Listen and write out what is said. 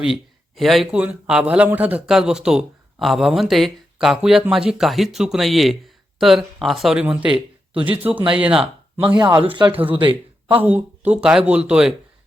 हे ऐकून आभाला मोठा धक्काच बसतो. आभा म्हणते, काकू यात माझी काहीच चूक नाहीये. तर आसावरी म्हणते, तुझी चूक नाहीये ना, मग हे आरुषला ठरू दे, पाहू तो काय बोलतोय.